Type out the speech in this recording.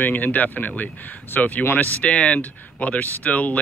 Indefinitely. So if you want to stand while there's still